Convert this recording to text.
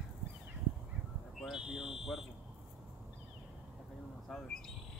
Después aquí un cuervo. Está cayendo unas aves.